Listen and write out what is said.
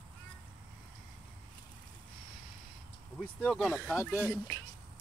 Are we still gonna pot that?